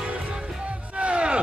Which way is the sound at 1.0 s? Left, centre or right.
Right.